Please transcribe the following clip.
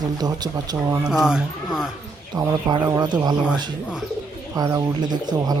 তুলতে হচ্ছে বাচ্চা ওড়ানোর জন্য। তো আমরা পায়রা ওড়াতে ভালোবাসি, পায়রা উড়লে দেখতেও ভালো।